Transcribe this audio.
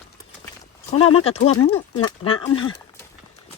ของเรามันก็ท่วมหนักน้ำค่ะ